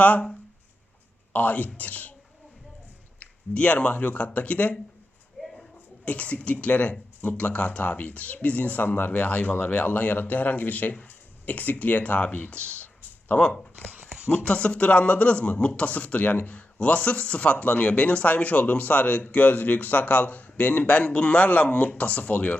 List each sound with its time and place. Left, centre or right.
0.0 s speech: left
3.2 s a sound: left
4.2 s speech: left
6.1 s speech: left
13.4 s speech: left
16.7 s speech: left